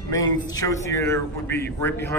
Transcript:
Main show theater would be right behind.